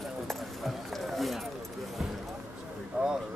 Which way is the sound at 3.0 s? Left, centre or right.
Right.